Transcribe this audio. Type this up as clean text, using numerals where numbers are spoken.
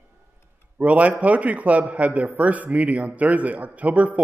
Real Life Poetry Club had their first meeting on Thursday, October